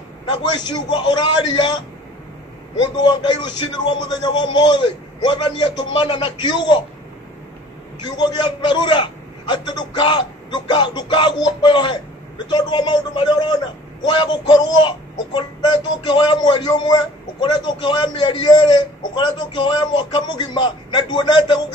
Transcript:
Na gwĩ ciugo ũraria, mũndũ wa Ngai, rũcinĩ rwa mũthenya wa ũmũthĩ Mwathani atũmana na kiugo gĩa tharura atĩ ndũkaguoyohe nĩ tondũ wa maũndũ marĩa ũrona. Kwaya gũkorwo ũkoretwo ũkĩhoya mweri ũmwe, ũkoretwo ũkĩhoya mĩeri 2, ũkoretwo ũkĩhoya mwaka mũgima na nduonete.